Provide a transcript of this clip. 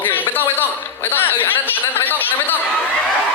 เคไม่ต้องไม่ต้องไม่ต้องเอออันนั้นไม่ต้องอันนั้นไม่ต้อง。